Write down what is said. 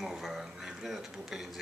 Ноября, это был понедельник.